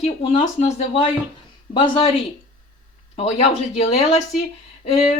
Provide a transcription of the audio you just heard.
У нас називають базарі. О, я вже ділилася.